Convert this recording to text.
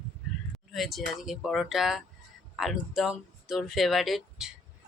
হয়েছে আজকে পরোটা, আলুর দম, তোর ফেভারিট।